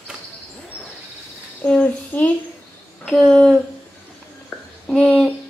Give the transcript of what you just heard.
Et aussi que les